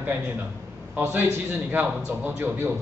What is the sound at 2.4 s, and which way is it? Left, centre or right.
Speech, right.